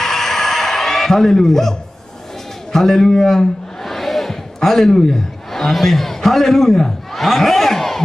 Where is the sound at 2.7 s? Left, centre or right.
Centre.